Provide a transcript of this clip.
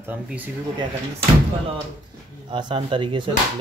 तो हम पीसीबी को क्या करेंगे, सिंपल और आसान तरीके से।